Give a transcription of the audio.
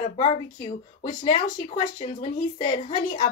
A barbecue, which now she questions when he said, "Honey, I